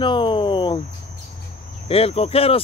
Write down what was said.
El coquero.